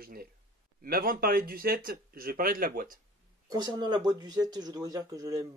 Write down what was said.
Mais avant de parler du set, je vais parler de la boîte. Concernant la boîte du set, je dois dire que je l'aime.